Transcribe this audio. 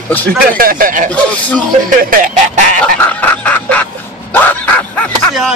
You see how